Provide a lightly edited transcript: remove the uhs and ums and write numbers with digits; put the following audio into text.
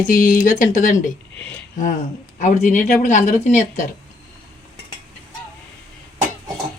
మంచిగా తింటుందండి. ఆవిడ తినేటప్పుడు అందరూ తినేస్తారు.